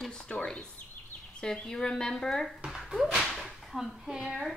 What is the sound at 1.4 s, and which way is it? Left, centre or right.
Speech, centre.